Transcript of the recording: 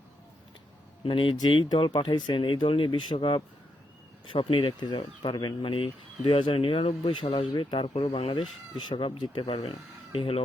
মানে যেই দল পাঠাইছেন এই দল নিয়ে বিশ্বকাপ স্বপ্নেই দেখতে পারবেন। মানে 2099 সাল আসবে, তারপরেও বাংলাদেশ বিশ্বকাপ জিততে পারবে না। এই হলো।